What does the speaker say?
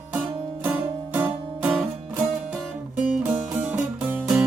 (no speech)